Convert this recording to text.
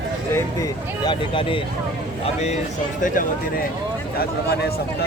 जयंती या ठिकाणी आम्ही संस्थेच्या वतीने, त्याचप्रमाणे समता.